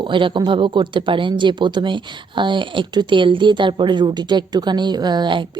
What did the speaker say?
এরকমভাবেও করতে পারেন যে প্রথমে একটু তেল দিয়ে তারপরে রুটিটা একটুখানি।